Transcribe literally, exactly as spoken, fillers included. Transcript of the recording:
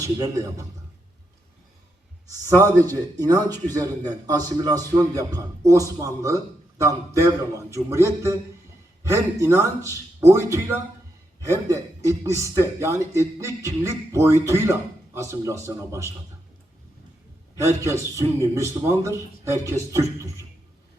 Şeyler de yapıldı. Sadece inanç üzerinden asimilasyon yapan Osmanlı'dan devralan Cumhuriyet de hem inanç boyutuyla hem de etnisite, yani etnik kimlik boyutuyla asimilasyona başladı. Herkes Sünni Müslümandır, herkes Türktür.